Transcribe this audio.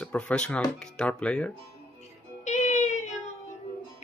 A professional guitar player?